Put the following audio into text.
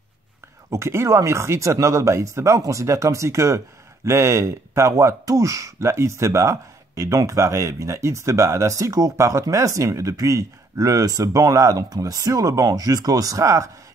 On considère comme si que les parois touchent la itzteba, et donc depuis ce banc-là, donc on va sur le banc jusqu'au srar,